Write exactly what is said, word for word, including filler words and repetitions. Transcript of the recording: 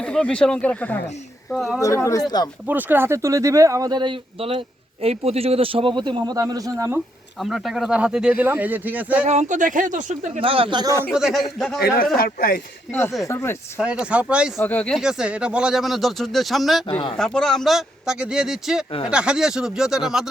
বিশাল অঙ্কের একটা টাকা। তো আমাদের হাতে পুরস্কার হাতে তুলে দিবে আমাদের এই দলে এই প্রতিযোগিতার সভাপতি মোহাম্মদ আমির হোসেন আমু। আমরা টাকাটা তার হাতে দিয়ে দিলাম। এই যে ঠিক আছে, টাকা অঙ্ক দেখাই দর্শকদেরকে। না না, টাকা অঙ্ক দেখাই দেখা এটা সারপ্রাইজ। ঠিক আছে, সারপ্রাইজ। স্যার, এটা সারপ্রাইজ। ওকে, ওকে। ঠিক আছে, এটা বলা যাবে না দর্শকদের সামনে। তারপরে আমরা তাকে দিয়ে দিচ্ছি, এটা হাদিয়া স্বরূপ, যেহেতু এটা।